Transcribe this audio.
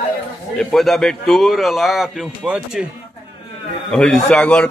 Depois da abertura lá, triunfante, vamos registrar agora.